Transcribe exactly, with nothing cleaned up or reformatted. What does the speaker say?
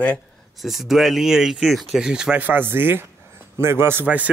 Né? Esse duelinho aí que, que a gente vai fazer, o negócio vai ser